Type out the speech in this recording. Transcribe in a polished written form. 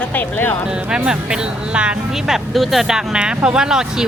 Step เลยเหรอเออมันเหมือนเป็นร้านที่แบบดูจะดังนะ เพราะว่ารอคิว